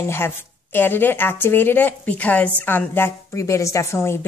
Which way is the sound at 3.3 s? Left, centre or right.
Left.